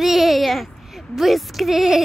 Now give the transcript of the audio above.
Быстрее! Быстрее!